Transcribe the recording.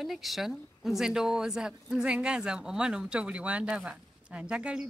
Connection, nze ndowooza nze nga nze omwana omuto buli wandaba anjagalira.